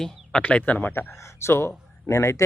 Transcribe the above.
అట్లయితే అనమాట. సో నేనైతే.